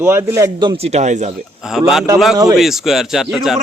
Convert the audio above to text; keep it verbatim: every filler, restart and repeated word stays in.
দোয়া দিলে একদম চিটা হয়ে যাবে। হ্যাঁ, বাটগুলা খুবই স্কোয়ার, চারটা চার।